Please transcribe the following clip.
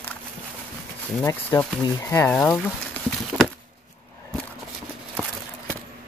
So next up we have